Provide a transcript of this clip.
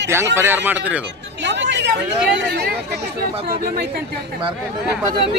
ಹೆಂಗ್ ಪರಿಹಾರ ಮಾಡ್ತೀರಿ ಇದು? ಮಾರ್ಕೆಟ್.